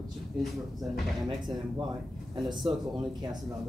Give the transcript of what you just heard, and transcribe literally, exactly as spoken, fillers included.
Which is represented by M X and M Y, and the circle only cares about.